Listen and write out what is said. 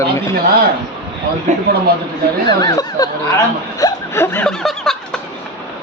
பாத்தீங்களா? அவர் பிட்டு படம் பார்த்துட்டு இருக்காரு. அவர்.